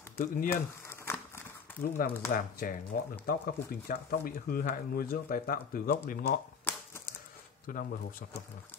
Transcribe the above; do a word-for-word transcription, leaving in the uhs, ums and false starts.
Tự nhiên, giúp làm giảm chẻ ngọn ở tóc, khắc phục tình trạng tóc bị hư hại, nuôi dưỡng tái tạo từ gốc đến ngọn. Tôi đang mở hộp sản phẩm rồi.